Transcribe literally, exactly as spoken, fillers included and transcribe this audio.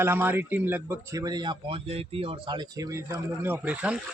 कल हमारी टीम लगभग छः बजे यहाँ पहुँच गई थी और साढ़े छः बजे से हम लोग ने ऑपरेशन।